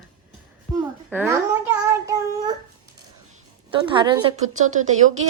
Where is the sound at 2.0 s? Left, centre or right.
Centre.